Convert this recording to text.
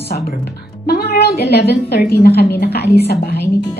Suburb. Mga around 11:30 na kami nakaalis sa bahay ni Tita.